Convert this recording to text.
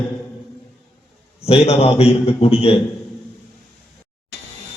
செயலராக இருக்கக்கூடிய.